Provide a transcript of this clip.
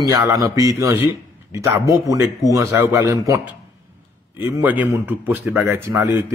Kounye a la nan peyi etranje, li ta bon pou nèg kouran sa yo pral rann kont. E m wè gen moun tou k poste bagay ti malere ki te.